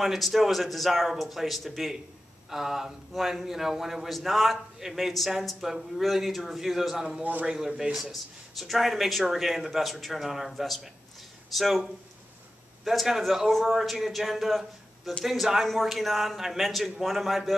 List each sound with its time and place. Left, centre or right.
0.0 s a man's voice: centre